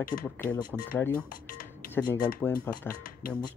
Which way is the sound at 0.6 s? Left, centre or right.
Centre.